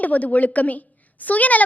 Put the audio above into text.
வேண்டுவது ஒழுக்கமே. சுயநலம்.